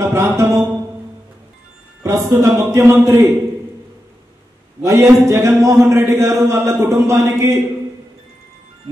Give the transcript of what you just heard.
ప్రాంతము. ప్రస్తుత ముఖ్యమంత్రి వైఎస్ జగన్మోహన్ రెడ్డి గారు వాళ్ళ కుటుంబానికి.